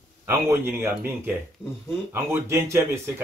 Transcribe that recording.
An k'o ɲininka min kɛ, an ko dencɛ bɛ se ka.